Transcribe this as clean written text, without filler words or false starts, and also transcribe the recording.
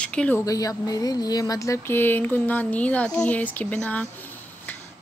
मुश्किल हो गई अब मेरे लिए, मतलब कि इनको ना नींद आती है इसके बिना।